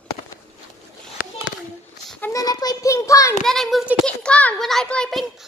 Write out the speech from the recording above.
And then I play ping pong. Then I move to King Kong. When I play ping